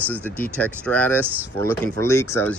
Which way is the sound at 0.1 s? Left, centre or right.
Centre.